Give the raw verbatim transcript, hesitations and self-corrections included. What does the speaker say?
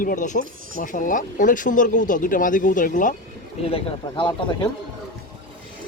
দর্শক, মাশাআল্লাহ অনেক সুন্দর কবুতর, দুইটা মাদি কবুতর এগুলো। এই যে দেখেন আপনার কালারটা দেখেন।